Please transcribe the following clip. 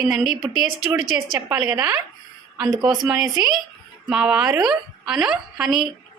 ఇప్పుడు టేస్ట్ కూడా చేసి చెప్పాలి కదా, అందుకోసం అనేసి మా వారు అను హనీ.